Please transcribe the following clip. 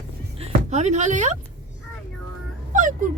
Havin hala yap. Ay kurban.